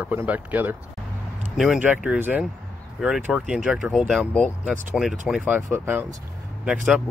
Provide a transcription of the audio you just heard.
Putting it back together. New injector is in. We already torqued the injector hold down bolt. That's 20 to 25 foot-pounds. Next up,